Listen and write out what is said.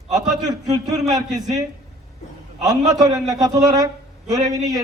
Atatürk Kültür Merkezi anma törenine katılarak görevini yerine